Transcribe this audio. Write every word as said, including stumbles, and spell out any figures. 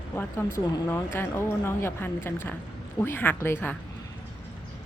วัดความสูงของน้องกัน โอ้ น้องอย่าพันกันค่ะ อุ้ยหักเลยค่ะ